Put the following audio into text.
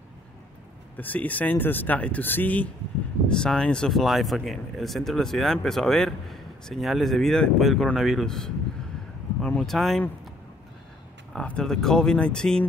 The city center started to see signs of life again. El centro de la ciudad empezó a ver señales de vida después del coronavirus. One more time. After the COVID-19.